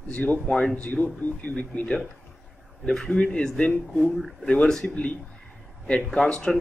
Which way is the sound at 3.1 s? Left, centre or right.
Centre.